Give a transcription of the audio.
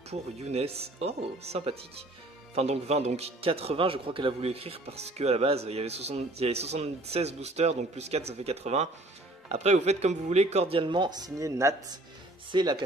Pour Younes. Oh, sympathique. Enfin donc 20, donc 80, je crois qu'elle a voulu écrire parce qu'à la base, il y avait 76 boosters, donc plus 4, ça fait 80. Après, vous faites comme vous voulez, cordialement signé Nat. C'est la